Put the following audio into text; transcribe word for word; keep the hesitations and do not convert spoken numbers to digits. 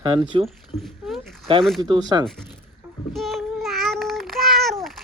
हा चिऊ, काय म्हणते तू सांग.